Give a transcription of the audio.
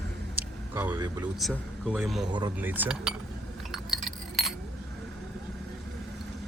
Кавові блюдця, клеймо Городниця.